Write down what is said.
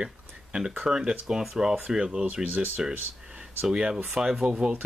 And the current that's going through all three of those resistors. So we have a 5 volt voltage.